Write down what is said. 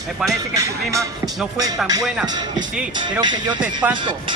Me parece que tu rima no fue tan buena. Y sí, creo que yo te espanto.